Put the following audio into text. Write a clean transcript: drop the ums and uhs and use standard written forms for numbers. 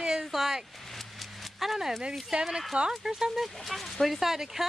It is like, I don't know, maybe 7 o'clock or something. We decided to come.